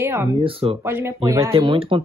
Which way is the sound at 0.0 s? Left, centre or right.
Centre.